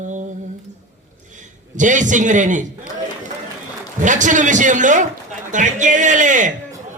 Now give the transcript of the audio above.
జై సింగరేణి. రక్షణ విషయంలో తగ్గేదేలే.